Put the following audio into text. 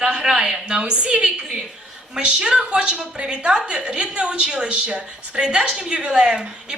Та грає на усі віки. Ми щиро хочемо привітати рідне училище з прийдешнім ювілеєм і